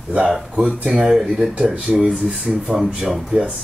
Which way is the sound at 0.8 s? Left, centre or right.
Right.